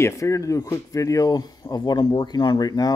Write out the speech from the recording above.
I figured to do a quick video of what I'm working on right now.